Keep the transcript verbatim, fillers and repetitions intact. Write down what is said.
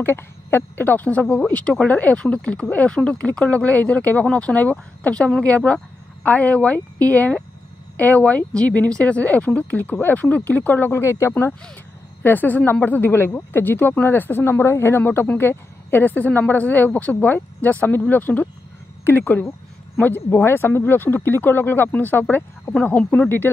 ইয়াত এটা অপশ্যন চাব পাব ষ্টক হোল্ডাৰ, এই অপশ্যনটোত ক্লিক কৰিব। এই অপশ্যনটোত ক্লিক কৰাৰ লগে লগে এইদৰে কেইবাখনো অপশ্যন আহিব। তাৰপিছত আপোনালোকে ইয়াৰ পৰা I A Y P M A Y G beneficiary আছে, এই অপশ্যনটোত ক্লিক কৰিব। এই অপশ্যনটোত ক্লিক কৰাৰ লগে লগে এতিয়া আপোনাৰ ৰেজিষ্ট্ৰেশ্যন নাম্বাৰটো দিব লাগিব। এতিয়া যিটো আপোনাৰ ৰেজিষ্ট্ৰেশ্যন নম্বৰ হয়, সেই নম্বৰটো আপোনালোকে এই ৰেজিষ্ট্ৰেশ্যন নাম্বাৰ আছে, এই বক্সত বহাই জাষ্ট ছাবমিট বুলি অপশ্যনটোত ক্লিক কৰিব। মই বহাই ছাবমিট বুলি অপশ্যনটো ক্লিক কৰাৰ লগে লগে আপুনি চাব পাৰে আপোনাৰ সম্পূৰ্ণ ডিটেইল।